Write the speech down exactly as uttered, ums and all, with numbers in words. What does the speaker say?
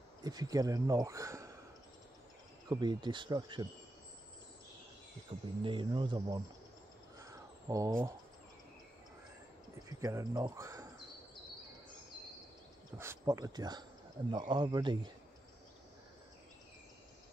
If you get a knock, it could be a distraction. It could be near another one. Or if you get a knock, they've spotted you and they're already.